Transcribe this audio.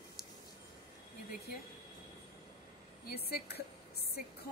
ये देखिए, ये सिखों।